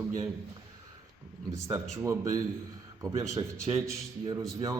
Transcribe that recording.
Wystarczyłoby po pierwsze chcieć je rozwiązać.